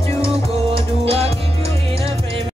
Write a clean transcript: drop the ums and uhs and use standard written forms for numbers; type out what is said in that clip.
You go? Do I keep you in a frame?